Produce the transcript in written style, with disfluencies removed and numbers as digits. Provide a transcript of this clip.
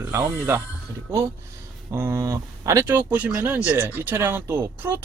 나옵니다. 그리고 아래쪽 보시면은 이제 이 차량은 또.